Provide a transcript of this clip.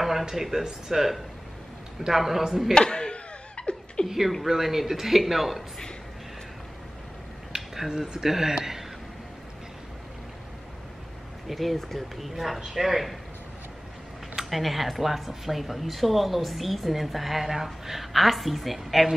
I want to take this to Domino's and be like, you really need to take notes. Because it's good. It is good pizza. Not sharing. And it has lots of flavor. You saw all those seasonings I had out. I season every.